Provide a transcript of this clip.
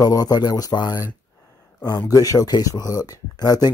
Solo, I thought that was fine. Good showcase for Hook. And I think